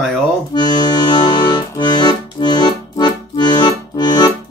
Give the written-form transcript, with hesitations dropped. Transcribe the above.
Maior.